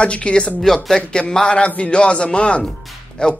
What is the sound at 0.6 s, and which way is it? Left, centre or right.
Speech, centre.